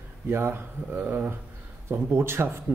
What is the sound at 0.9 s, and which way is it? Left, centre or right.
Speech, right.